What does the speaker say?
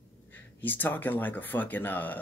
He's talking like a fucking